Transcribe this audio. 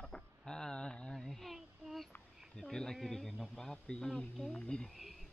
Hai. Dede lagi digendong papi.